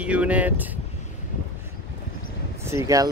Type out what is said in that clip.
Unit. So you got a